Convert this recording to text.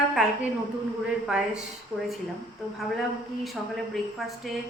কালকে নতুন গুড়ের পায়েস করেছিলাম, তো ভাবলাম কি সকালে ব্রেকফাস্টে।